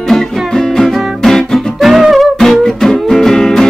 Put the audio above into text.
(no speech)